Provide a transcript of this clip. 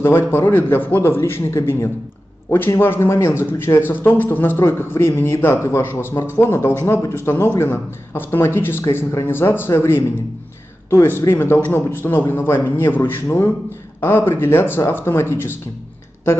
Создавать пароли для входа в личный кабинет. Очень важный момент заключается в том, что в настройках времени и даты вашего смартфона должна быть установлена автоматическая синхронизация времени. То есть время должно быть установлено вами не вручную, а определяться автоматически. Так